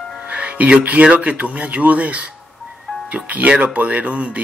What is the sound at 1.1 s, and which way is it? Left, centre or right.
Speech, right.